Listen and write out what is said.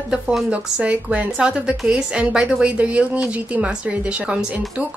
The phone looks like when it's out of the case. And by the way, the Realme GT Master Edition comes in two